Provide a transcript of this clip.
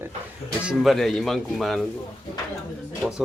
신발에 이만큼만 하는.